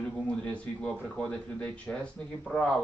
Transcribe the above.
Любомудрія світлого приходить людей чесних і праведних.